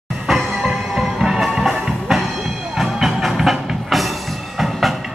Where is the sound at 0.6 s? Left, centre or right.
Centre.